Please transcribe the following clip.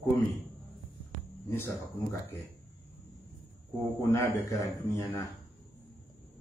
Komi ni sakakunu ka kɛ ko n'a bɛɛ kɛra dunuya na.